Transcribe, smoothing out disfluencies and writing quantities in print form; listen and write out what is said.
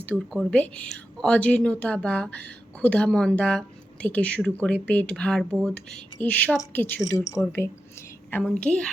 দূর করবে, অজীর্ণতা বা ক্ষুধামন্দা থেকে শুরু করে পেট ভার বোধ, এই সব কিছু দূর করবে, এমনকি।